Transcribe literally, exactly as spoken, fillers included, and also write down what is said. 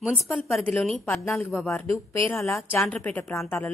Municipal పరిధిలోని పద్నాలుగవ ward Perala, Jandrapeta ప్రాంతాలలో.